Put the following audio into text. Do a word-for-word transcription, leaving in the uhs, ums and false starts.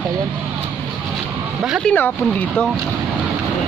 Ayan. Bakit tinapon dito?